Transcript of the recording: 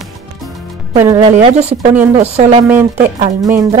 Bueno, en realidad yo estoy poniendo solamente almendras.